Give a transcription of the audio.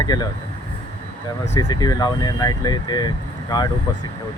केल्या होत्या. त्यामुळे CCTV लावणे, नाईटला इथे गार्ड उपस्थित ठेवणे.